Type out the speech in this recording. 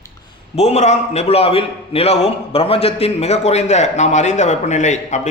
Boomerang நெபுலாவில் நிலவும் பிரபஞ்சத்தின் மிக குறைந்த நாம் அறிந்த வெப்பநிலை அப்படி.